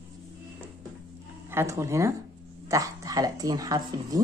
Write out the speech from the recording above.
هدخل هنا تحت حلقتين حرف ال V.